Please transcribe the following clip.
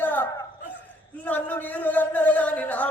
నన్ను మీరు కన్నారు కానీ నా.